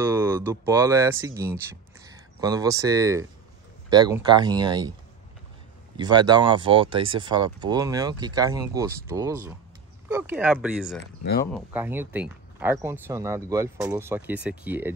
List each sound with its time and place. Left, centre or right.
0.0 s speech: centre
5.9 s speech: centre